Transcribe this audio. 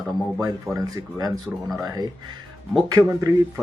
आता mobile forensic van सुरू होणार आहे. मुख्यमंत्री.